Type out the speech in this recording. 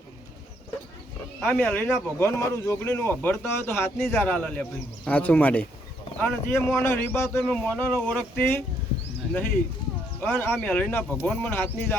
આ મેલડીના ભગવાન મારું જોગણીનું અભરતા હોય તો હાથની જાર આલે લે ભાઈ. સાચું માડી. અને જે મોને રીબા તો મેં મોનાને ઓળખતી નહીં. અને આ મેલડીના ભગવાન મને હાથની.